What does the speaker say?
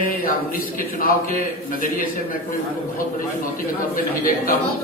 या 19 के चुनाव के नजरिए से मैं कोई उनको बहुत बड़ी चुनौती के तौर पर नहीं देखता हूँ।